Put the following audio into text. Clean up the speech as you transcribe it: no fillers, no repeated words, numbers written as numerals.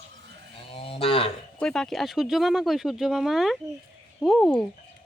কই পাখি? আর সূর্য মামা কই? সূর্য মামা ও।